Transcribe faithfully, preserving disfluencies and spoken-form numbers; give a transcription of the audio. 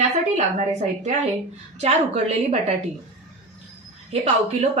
यासाठी लागणारे साहित्य आहे चार उकडलेली बटाटी, हे पाव किलो.